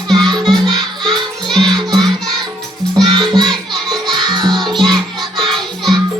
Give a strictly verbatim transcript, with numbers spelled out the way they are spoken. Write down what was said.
थांबवा आमुला घातक, समर्थन दाओ व्यर्थ काहीसा.